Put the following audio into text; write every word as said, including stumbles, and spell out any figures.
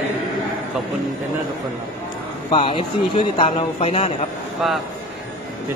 ขอบคุณเทรนเนอร์ทุกคนครับ ฝาก FC ช่วยติดตามเราไฟต์หน้าหน่อยครับ ฝาก